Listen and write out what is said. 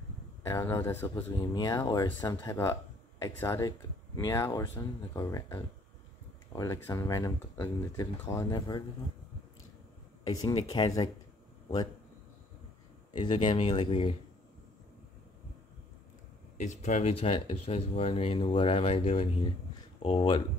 I don't know if that's supposed to be a meow or some type of exotic meow or something, like or like some random like different call I never heard before. I think the cat's like, what? Is looking at me like weird. It's probably trying. It's probably wondering what am I doing here, or what.